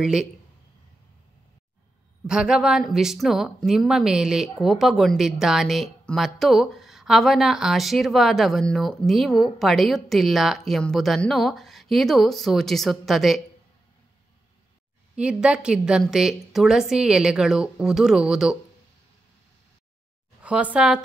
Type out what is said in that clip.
ಭಗವಾನ್ ವಿಷ್ಣು ನಿಮ್ಮ ಮೇಲೆ ಕೋಪಗೊಂಡಿದ್ದಾನೆ ಮತ್ತು ಅವನ ಆಶೀರ್ವಾದವನ್ನು ನೀವು ಪಡೆಯುತ್ತಿಲ್ಲ ಎಂಬುದನ್ನು ಇದು ಸೂಚಿಸುತ್ತದೆ. ಇದ್ದಕ್ಕಿದ್ದಂತೆ ತುಳಸಿ ಎಲೆಗಳು ಉದುರುವುದು. ಹೊಸ.